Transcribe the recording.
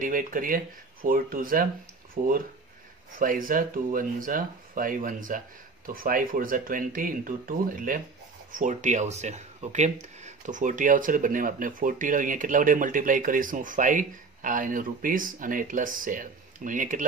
Divide કરીએ. 4 2 ઝા 4, 5 ઝા 2 1 ઝા 5 1 ઝા, તો 5 4 Jha 20 into 2 એટલે 40 આવશે. ઓકે, તો 40 આવશે. બંનેમાં આપણે 40 અહીંયા કેટલા વડે મલ્ટીપ્લાય કરીશું? 5. આ એને રૂપીસ અને એટલા શેર. અહીંયા કેટલા?